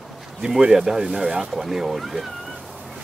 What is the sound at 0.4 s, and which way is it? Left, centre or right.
Speech, centre.